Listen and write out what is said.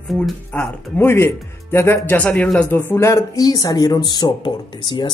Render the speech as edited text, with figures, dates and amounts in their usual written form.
Full Art. Muy bien, ya salieron las dos Full Art y salieron soportes. ¿Sí?